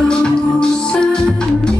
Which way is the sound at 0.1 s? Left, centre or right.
Centre.